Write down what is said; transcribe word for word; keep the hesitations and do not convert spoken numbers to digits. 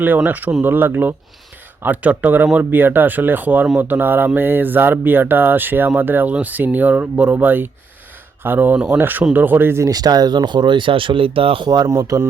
অনেক সুন্দর লাগলো। আর চট্টগ্রামের বিয়াটা আসলে হওয়ার মতন। আর আমি যার বিয়াটা সে আমাদের একজন সিনিয়র বড় ভাই, কারণ অনেক সুন্দর করে এই জিনিসটা আয়োজন করা হয়েছে, আসলে এটা হওয়ার মতন।